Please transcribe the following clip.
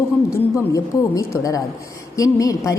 துன்பம் எப்பவுமே தொடராது. என் மேல்.